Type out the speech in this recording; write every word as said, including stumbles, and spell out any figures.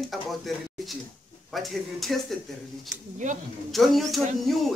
About the religion, but have you tested the religion? John Newton knew.